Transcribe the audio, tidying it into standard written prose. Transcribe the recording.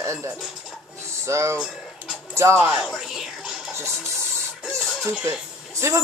End it. So, die. Just stupid. Stupid.